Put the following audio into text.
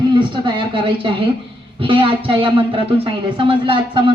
List तयार करायची आहे, हे आजच्या या मंत्रातून सांगितले. समजलं आजचा मंत्र?